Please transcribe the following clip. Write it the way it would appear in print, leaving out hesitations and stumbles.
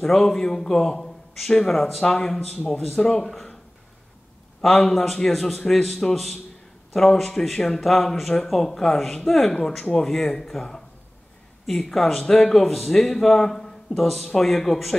Uzdrowił go, przywracając mu wzrok. Pan nasz Jezus Chrystus troszczy się także o każdego człowieka i każdego wzywa do swojego.